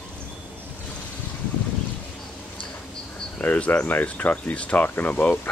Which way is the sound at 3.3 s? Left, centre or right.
Left.